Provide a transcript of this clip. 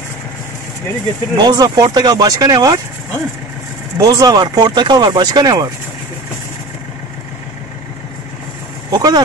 Geri getiririm. Boza, portakal, başka ne var? Ha? Boza var, portakal var, başka ne var? O kadar.